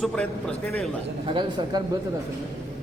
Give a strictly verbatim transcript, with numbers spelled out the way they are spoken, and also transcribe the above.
ಪ್ರಯತ್ನ ಪ್ರಶ್ನೆನೇ ಇಲ್ಲ. ಹಾಗಾದ್ರೆ ಸರ್ಕಾರ ಬೀಳ್ತದ ಸರ್?